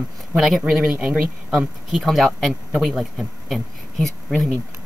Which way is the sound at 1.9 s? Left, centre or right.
Centre.